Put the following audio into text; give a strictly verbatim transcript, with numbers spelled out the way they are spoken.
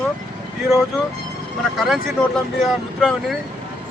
ఈరోజు మన కరెన్సీ నోట్ల మీద ముద్రని.